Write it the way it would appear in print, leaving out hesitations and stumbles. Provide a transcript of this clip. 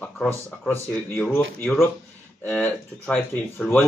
Across Europe to try to influence.